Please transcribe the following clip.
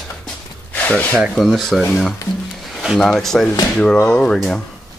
Start tackling this side now. I'm not excited to do it all over again.